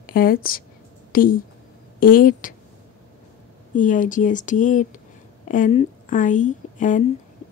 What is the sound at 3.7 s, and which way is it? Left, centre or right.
Speech, left.